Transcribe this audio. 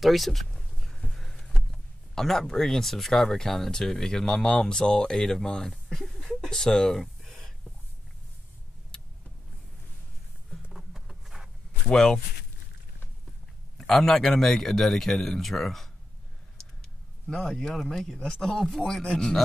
3 subscribers. I'm not bringing subscriber count into it because my mom's all 8 of mine. So, well, I'm not going to make a dedicated intro. No, you gotta make it. That's the whole point that you.